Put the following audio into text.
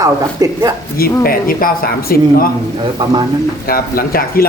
30เนี่ย 28 29 30เนาะ เออประมาณนั้นน่ะ ครับ หลังจากที่